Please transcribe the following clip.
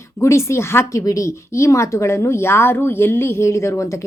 ಗುಡಿಸಿ ಹಾಕಿಬಿಡಿ. ಈ ಮಾತುಗಳನ್ನು ಯಾರು ಎಲ್ಲಿ ಹೇಳಿದರು ಅಂತ.